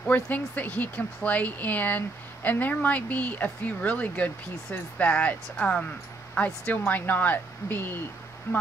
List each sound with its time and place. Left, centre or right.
0.0 s speech: left